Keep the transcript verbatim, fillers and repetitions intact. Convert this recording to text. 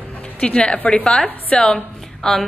Teaching at F forty-five. So um,